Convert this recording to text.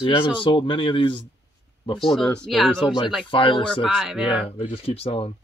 We haven't sold many of these before this, but we sold like 5 or 6. Yeah, they just keep selling.